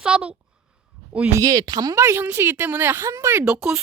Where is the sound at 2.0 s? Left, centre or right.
Right.